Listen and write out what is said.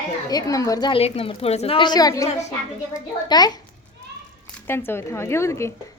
एक नंबर झालं, एक नंबर. थोडस कशी वाटली काय त्यांचं होय, थांबा घेऊन की.